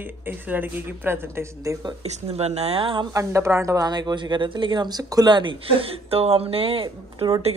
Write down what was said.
इस लड़के की प्रेजेंटेशन देखो, इसने बनाया, हम अंडा पराठा बनाने की कोशिश कर रहे थे लेकिन हमसे खुला नहीं, तो हमने रोटी।